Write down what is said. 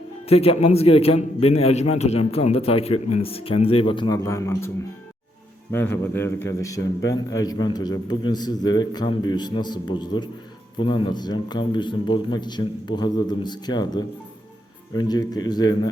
Tek yapmanız gereken beni Ercüment Hocam kanalında takip etmeniz. Kendinize iyi bakın, Allah'a emanet olun. Merhaba değerli kardeşlerim, ben Ercüment Hoca. Bugün sizlere kan büyüsü nasıl bozulur bunu anlatacağım. Kan büyüsünü bozmak için bu hazırladığımız kağıdı öncelikle üzerine